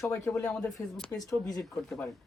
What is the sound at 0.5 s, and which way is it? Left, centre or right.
Speech, centre.